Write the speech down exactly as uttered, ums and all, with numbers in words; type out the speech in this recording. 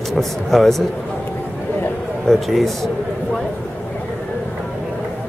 What's, oh, is it? Oh, jeez. What?